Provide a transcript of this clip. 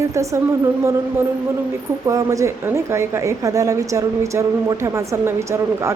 तसं म्हणून म्हणून म्हणून म्हणून मी खूप म्हणजे नाही का एखाद्याला विचारून विचारून, मोठ्या माणसांना विचारून.